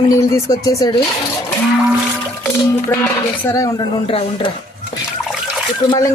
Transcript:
నీళ్ళు తీసుకొచ్చేసాడు. ఇప్పుడు చూస్తారా, ఉండండి, ఉండరా ఉండరా. ఇప్పుడు మళ్ళీ.